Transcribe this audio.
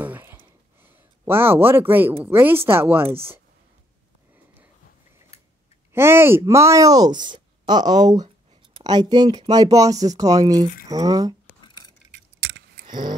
Wow, what a great race that was. Hey, Miles! Uh-oh. I think my boss is calling me. Huh?